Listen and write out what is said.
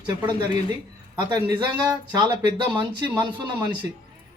చెప్పడం జరిగింది. అతను నిజంగా చాలా పెద్ద మంచి మనసున్న మనిషి.